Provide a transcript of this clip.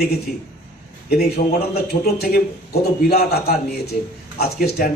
দেখেছি এই সংগঠনটা ছোট থেকে কত বিরাট আকার নিয়েছে। আজকে স্ট্যান্ড।